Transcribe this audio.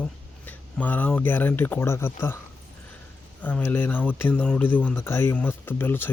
ಮಾರವ guarantee ಕೊಡಕತ್ತ. ಆಮೇಲೆ ನಾವು ತಿಂದು ನೋಡಿದ್ವಿ ಒಂದು ಕಾಯಿ ಮಸ್ತ್ ಬೆಲ್ಲ.